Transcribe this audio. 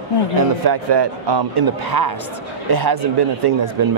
And the fact that in the past, it hasn't been a thing that's been